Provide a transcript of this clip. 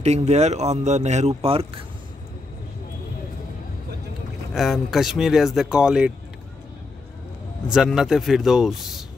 Sitting there on the Nehru Park, and Kashmir, as they call it, Jannat Firdaus.